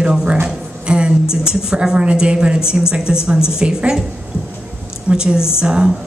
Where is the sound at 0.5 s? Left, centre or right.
Right.